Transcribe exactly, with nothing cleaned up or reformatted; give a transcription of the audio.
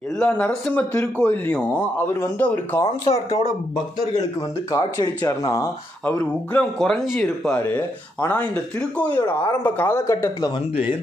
எல்லா நரசிம்ம திருக்கோயில்லையும் அவர் வந்து அவர் கான்சார்ட்டோட பக்தர்களுக்கு வந்து காட்சியளிச்சார்னா அவர் உக்ரம் குறைஞ்சி இருப்பார். ஆனால் இந்த திருக்கோயிலோட ஆரம்ப காலகட்டத்தில் வந்து.